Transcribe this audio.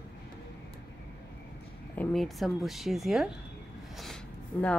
I made some bushes here. Now